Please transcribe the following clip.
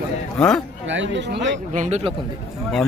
ఆ? రాయి విష్ణు రెండిట్లకు ఉంది.